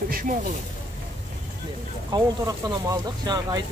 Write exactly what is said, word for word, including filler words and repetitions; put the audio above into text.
Үш мың қылып. Qawın toraqtan ham aldıq, жаңағы.